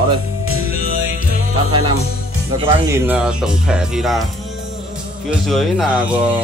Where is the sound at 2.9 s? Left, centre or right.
Centre.